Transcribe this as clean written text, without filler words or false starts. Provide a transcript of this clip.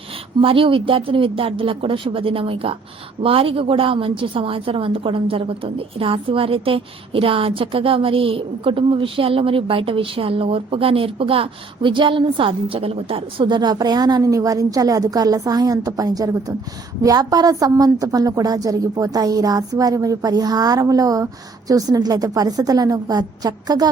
మరియు విద్యార్థిని విద్యార్థులకు కూడా శుభదినం. ఇక వారికి కూడా మంచి సమాచారం అందుకోవడం జరుగుతుంది. ఈ రాశి వారైతే ఇలా చక్కగా మరి కుటుంబ విషయాల్లో మరియు బయట విషయాల్లో ఓర్పుగా నేర్పుగా విజయాలను సాధించగలుగుతారు. సుదూర ప్రయాణాన్ని నివారించాలి. అధికారుల సహాయంతో పని జరుగుతుంది. వ్యాపార సంబంధిత పనులు కూడా జరిగిపోతాయి. ఈ రాశి వారి మరియు పరిహారంలో చూసినట్లయితే పరిస్థితులను చక్కగా.